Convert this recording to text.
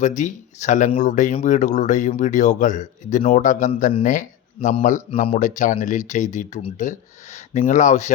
നിരവധി സ്ഥലങ്ങളുടെയും വീടുകളുടെയും വീഡിയോകൾ ഇതിനോടകം തന്നെ നമ്മൾ നമ്മുടെ ചാനലിൽ ചെയ്തിട്ടുണ്ട്. നിങ്ങൾ ആവശ്യ.